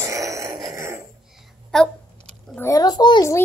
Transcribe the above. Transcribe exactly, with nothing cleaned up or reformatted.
Oh, little thorns.